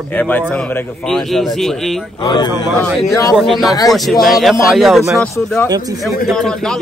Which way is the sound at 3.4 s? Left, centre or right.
Centre.